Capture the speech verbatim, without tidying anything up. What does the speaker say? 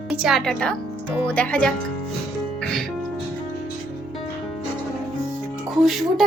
আটাটা, তো দেখা যাক। খুশবুটা।